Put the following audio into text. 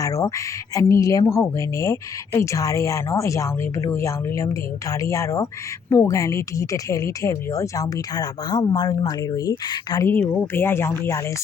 တော့အနီလည်းမဟုတ်ဘဲနဲ့အဲ့ကြားတွေကနော်အရောင်လေးဘလို့ရောင်လေးလည်းမသိဘူး။ဒါလေးကတော့မှုကန်လေးဒီတစ်ထည်လေးထည့်ပြီးတော့ရောင်းပေးထားတာပါ။မမတို့ညီမလေးတို့ရေဒါလေးတွေကိုဘယ်ကရောင်းပေးတာလဲ။